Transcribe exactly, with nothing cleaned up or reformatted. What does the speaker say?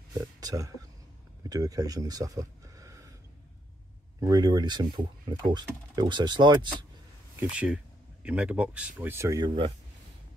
That uh, we do occasionally suffer. Really, really simple. And of course, it also slides, gives you your Megabox, or sorry, your uh,